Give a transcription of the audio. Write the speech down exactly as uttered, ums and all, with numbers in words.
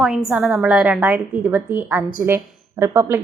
Coins ആണ് നമ്മൾ രണ്ടായിരത്തി ഇരുപത്തി അഞ്ചിലെ റിപ്പബ്ലിക്.